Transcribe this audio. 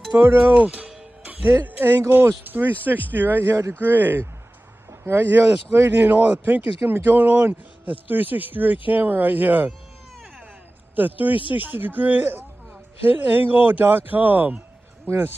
Photo hit angles 360 right here degree. Right here, this lady in all the pink is going to be going on the 360 degree camera right here. The 360 degree hitangle.com. We're going to